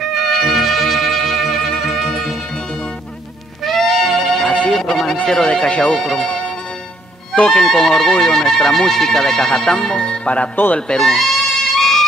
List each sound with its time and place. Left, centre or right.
0.0 s music: centre
3.6 s music: centre
4.5 s music: centre
4.8 s speech: centre
5.2 s speech: centre
6.2 s music: centre
7.6 s speech: centre; by 10.5 s left
10.5 s speech: left
11.0 s music: centre